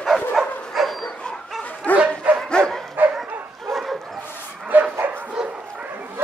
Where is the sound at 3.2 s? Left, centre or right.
Centre.